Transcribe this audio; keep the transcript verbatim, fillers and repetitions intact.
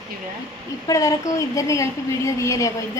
ఇప్పటి వరకు ఇద్దరిని కలిపి వీడియో తీయలేము. ఇద్దరు.